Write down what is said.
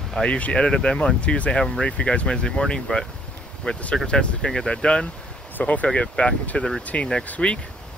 I usually edited them on Tuesday, have them ready for you guys Wednesday morning, but with the circumstances, I couldn't get that done. So hopefully I'll get back into the routine next week.